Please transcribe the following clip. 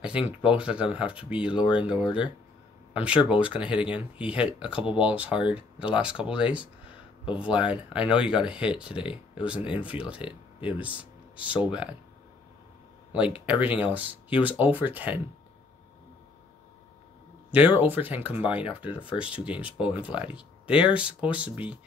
I think both of them have to be lower in the order. I'm sure Bo's going to hit again. He hit a couple balls hard the last couple of days. But Vlad, I know you got a hit today. It was an infield hit. It was so bad. Like everything else, he was 0 for 10. They were 0 for 10 combined after the first two games, Bo and Vladdy. They are supposed to be.